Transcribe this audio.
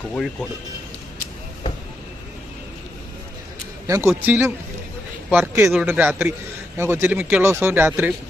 കോഴിക്കോട്. ഞാൻ കൊച്ചിയിലും വർക്ക് ചെയ്തുകൊണ്ട് രാത്രി, ഞാൻ കൊച്ചിയിൽ മിക്കുള്ള ദിവസവും രാത്രി.